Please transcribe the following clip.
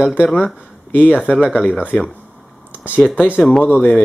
Alterna y hacer la calibración. Si estáis en modo de